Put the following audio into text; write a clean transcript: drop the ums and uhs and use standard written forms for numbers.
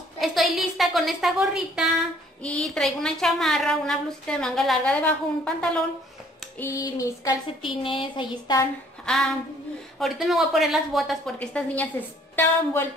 Estoy lista con esta gorrita y traigo una chamarra, una blusita de manga larga debajo, un pantalón y mis calcetines, ahí están. Ah, ahorita me voy a poner las botas porque estas niñas están vueltas.